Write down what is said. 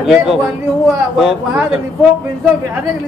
واللي هو وهذا اللي فوق بنسوي بيحرك.